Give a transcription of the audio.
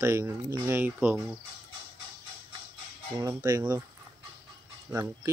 Tiền ngay phường Long Tiền luôn. Làm ký.